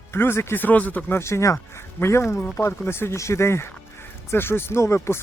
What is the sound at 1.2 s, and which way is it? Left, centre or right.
Speech, left.